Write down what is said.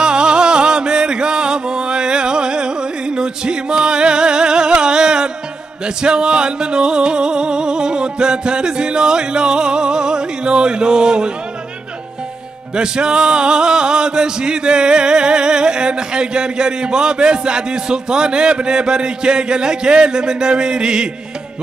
Mêrga moy çîmayen de çewal min û te terzî loy loy loy loy. Deşa deşîdên hegergerî babê Se'dî Sultanê binê berîkê gelekê li min newêrî.